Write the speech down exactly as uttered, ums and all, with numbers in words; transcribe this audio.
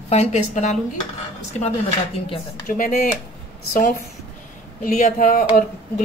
Fine paste बना लूँगी, उसके बाद मैं बताती हूँ क्या करना। जो मैंने सौंफ लिया था और।